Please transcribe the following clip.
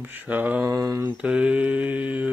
Shanti.